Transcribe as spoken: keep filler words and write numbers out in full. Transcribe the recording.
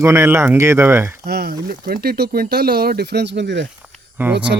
ಗೊನೆ ಎಲ್ಲ ಹಂಗೆ ಇದಾವೆ. ಹಾಂ, ಇಲ್ಲಿ twenty two quintal difference ಬಂದಿದೆ ಹೋದ್ ಸಲ.